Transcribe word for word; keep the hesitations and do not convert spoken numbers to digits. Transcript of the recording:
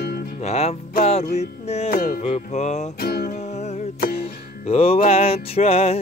I vowed we'd never part. Though I tried.